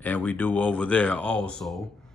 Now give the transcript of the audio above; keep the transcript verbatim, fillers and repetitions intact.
And we do over there also.